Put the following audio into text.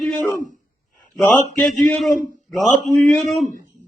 Diyorum. Rahat geziyorum. Rahat uyuyorum.